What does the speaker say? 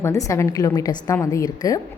வந்து 7 கிலோமீட்டர்ஸ் தான் வந்து இருக்குது.